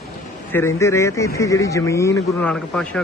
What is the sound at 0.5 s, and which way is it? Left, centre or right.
Speech, centre.